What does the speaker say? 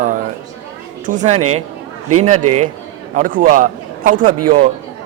ထူးဆန်းတယ်လေးနက်တယ်နောက်တစ်ခုကဖောက်ထွက်ပြီးတော့။